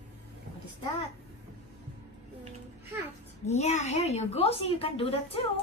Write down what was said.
What is that? Hat. Yeah, here you go. See, you can do that too.